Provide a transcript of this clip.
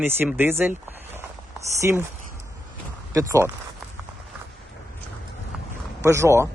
7 дизель, 7500. Peugeot.